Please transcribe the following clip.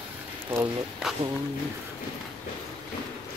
Tolong.